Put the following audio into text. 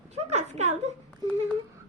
Çok az kaldı.